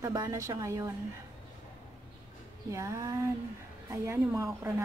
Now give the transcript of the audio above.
Taba na siya ngayon. Yan. Ayan yung mga okra.